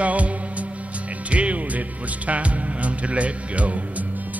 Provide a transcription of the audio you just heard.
Until it was time to let go.